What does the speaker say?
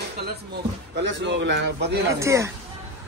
Colour smoke. Colour smoke لینا ودھیا۔ کتھے ہے؟